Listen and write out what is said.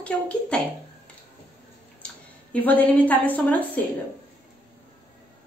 Que é o que tem. E vou delimitar minha sobrancelha.